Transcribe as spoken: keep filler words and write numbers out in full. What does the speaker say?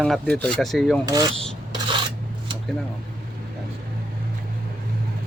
Angat dito eh, kasi yung hose. Okay na oh. Yan.